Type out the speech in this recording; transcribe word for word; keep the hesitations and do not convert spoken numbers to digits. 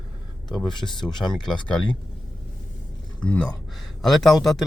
To by wszyscy uszami klaskali. No, ale te auta tyle.